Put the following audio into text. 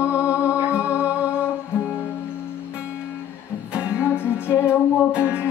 烦恼之间，我不知。